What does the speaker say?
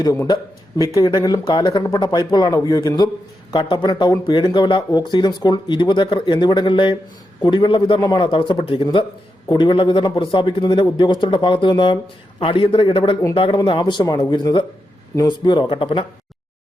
സാഹചര്യവുമുണ്ട്. മിക്കയിടങ്ങളിലും കാലഹരണപ്പെട്ട പൈപ്പുകളാണ് ഉപയോഗിക്കുന്നത്. Kattappana town, Pedumkavala, Auxilium school, 20 acre എന്നിവിടങ്ങളിലെ കുടിവെള്ള വിതരണമാണ് തടസ്സപ്പെട്ടിരിക്കുന്നത്. കുടിവെള്ള വിതരണം പുനഃസ്ഥാപിക്കുന്നതിന് ഉദ്യോഗസ്ഥരുടെ ഭാഗത്തുനിന്ന് അടിയന്തര ഇടപെടൽ ഉണ്ടാകണമെന്ന ആവശ്യമാണ് ഉയരുന്നത്. News bureau, Kattappana.